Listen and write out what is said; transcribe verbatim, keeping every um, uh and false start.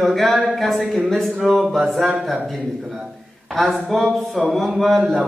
کیمیاگر کسی که مس را به زر تبدیل می کند. اسباب، سامان و.